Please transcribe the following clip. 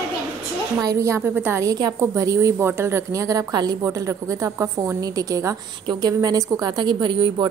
मायरू यहाँ पे बता रही है कि आपको भरी हुई बॉटल रखनी है, अगर आप खाली बॉटल रखोगे तो आपका फ़ोन नहीं टिकेगा, क्योंकि अभी मैंने इसको कहा था कि भरी हुई बॉटल।